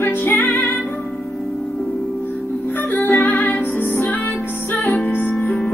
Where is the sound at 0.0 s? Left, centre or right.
Left.